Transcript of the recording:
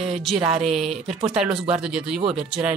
girare, per portare lo sguardo dietro di voi, per girare.